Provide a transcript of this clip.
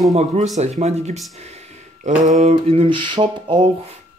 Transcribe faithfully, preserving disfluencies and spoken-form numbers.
Nochmal größer. Ich meine, die gibt's äh, in dem Shop auch.